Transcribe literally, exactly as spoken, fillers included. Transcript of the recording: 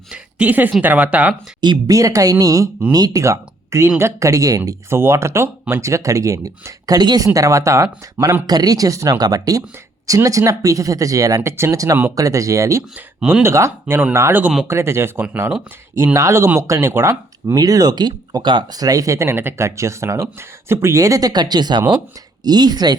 తీసేసిన తర్వాత ఈ బీరకాయని నీట్గా క్లీన్గా కడిగేయండి. సో వాటర్తో మంచిగా కడిగేయండి. కడిగేసిన తర్వాత మనం కర్రీ చేస్తున్నాం కాబట్టి చిన్న చిన్న పీసెస్ అయితే చేయాలి, అంటే చిన్న చిన్న ముక్కలు అయితే చేయాలి. ముందుగా నేను నాలుగు ముక్కలు అయితే చేసుకుంటున్నాను. ఈ నాలుగు ముక్కల్ని కూడా మిడిల్లోకి ఒక స్లైస్ అయితే నేనైతే కట్ చేస్తున్నాను. సో ఇప్పుడు ఏదైతే కట్ చేసామో ఈ స్లైస్.